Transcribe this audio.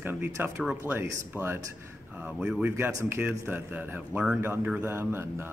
Going to be tough to replace, but we've got some kids that have learned under them, and